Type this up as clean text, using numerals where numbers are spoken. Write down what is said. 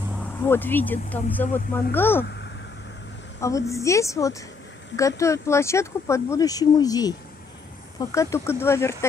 Вот, видят там завод мангалов. А вот здесь вот готовят площадку под будущий музей. Пока только два вертолета.